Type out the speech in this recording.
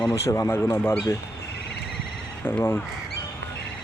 মানুষের আনাগোনা বাড়বে এবং।